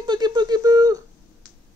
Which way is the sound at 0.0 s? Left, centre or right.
Centre.